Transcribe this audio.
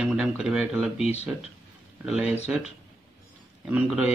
କରିବା। ଏଇଟା ହେଲା ବି ସେଟ୍, ଏଇଟା ହେଲା ଏ ସେଟ୍। ଏମାନଙ୍କର।